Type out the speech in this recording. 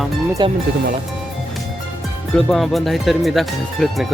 मी काय म्हणतो तुम्हाला, इकडं बंद आहे तर मी दाखवण्याचा प्रयत्न.